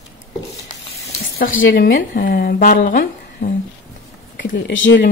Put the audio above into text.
Ыстық желіммен барлығын желім.